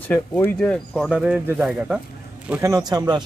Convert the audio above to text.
ওই যে কর্নারের যে জায়গাটা, ওইখানে হচ্ছে আমরা।